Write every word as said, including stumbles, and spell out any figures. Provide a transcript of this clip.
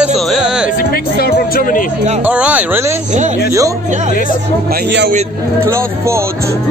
So, yeah, yeah. It's a big star from Germany. All right, really? Yes. You? Yes. I'm here with Claude Forge.